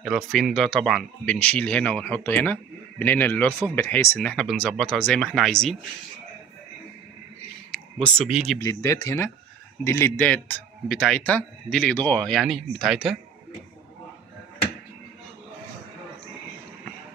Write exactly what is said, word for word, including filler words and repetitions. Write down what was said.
الرفين ده طبعا بنشيل هنا ونحطه هنا، بننقل الارفف بحيث ان إحنا بنظبطها زي ما إحنا عايزين. بصوا بيجي بليدات هنا، دي الليدات بتاعتها، دي الإضاءة يعني بتاعتها.